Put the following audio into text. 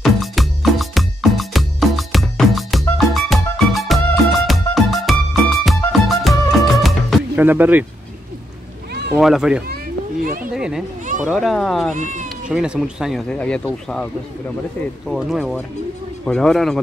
¿Qué onda, Perry? ¿Cómo va la feria? Y bastante bien, ¿eh? Por ahora, yo vine hace muchos años, ¿eh? Había todo usado, todo eso, pero parece todo nuevo ahora. Por ahora no.